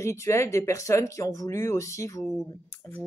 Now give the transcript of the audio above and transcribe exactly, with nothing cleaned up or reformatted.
Spirituelle des personnes qui ont voulu aussi vous, vous